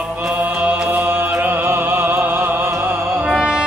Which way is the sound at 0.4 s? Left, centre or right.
Right.